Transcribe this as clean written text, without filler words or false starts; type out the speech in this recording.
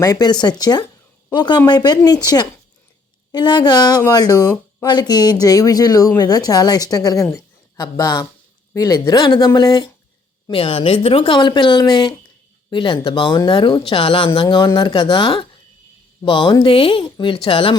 అమ్మాయి పేరు సత్య, ఒక అమ్మాయి పేరు నిత్య. ఇలాగా వాళ్ళకి జై విజయులు మీద చాలా ఇష్టం కలిగింది. అబ్బా, వీళ్ళిద్దరూ అన్నదమ్ములే, మేము ఇద్దరం కమల పిల్లలమే, వీళ్ళు ఎంత బాగున్నారు, చాలా అందంగా ఉన్నారు కదా, బాగుంది, వీళ్ళు చాలా.